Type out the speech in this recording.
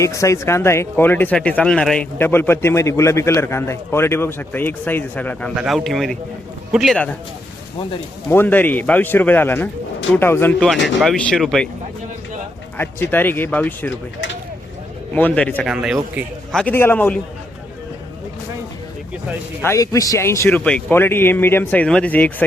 एक साईज कांदा आहे, क्वालिटीसाठी चालणार आहे. डबल पत्तीमध्ये गुलाबी कलर कांदा आहे. क्वालिटी बघू शकता, एक साईज आहे सगळा कांदा गावठीमध्ये. कुठले दादा? मोंदरी. 2200 रुपये झाला ना? 2200, 2200 रुपये. आजची तारीख आहे, 2200 रुपये. मोंदरीचा कांदा आहे. ओके. हा किती गेला माऊली? हा 2180 रुपये. क्वालिटी हे मीडियम साईजमध्येच एक साईज.